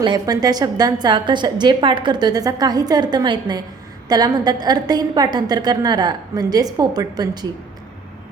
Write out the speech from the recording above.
आहे, पण त्या शब्दांचा कशा जे पाठ करतोय त्याचा काहीच अर्थ माहीत नाही, त्याला म्हणतात अर्थहीन पाठांतर करणारा, म्हणजेच पोपटपंची.